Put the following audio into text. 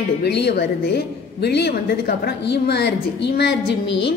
வெளியே வருது. வெளியே வந்ததுக்கு அப்புறம் இமர்ஜ். இமர்ஜ் மீன்.